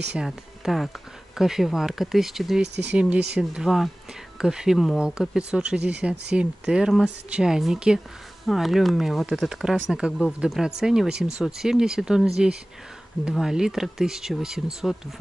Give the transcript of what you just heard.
Так, кофеварка 1272, кофемолка 567, термос, чайники. А, Люми, вот этот красный, как был в Доброцене, 870 он здесь, 2 литра, 1800.